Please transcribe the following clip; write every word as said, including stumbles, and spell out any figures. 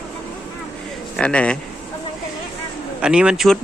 อันไหน กำลังจะแนะนำอยู่ อันนี้มันชุด